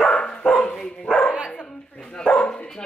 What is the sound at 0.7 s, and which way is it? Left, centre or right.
Dog, centre.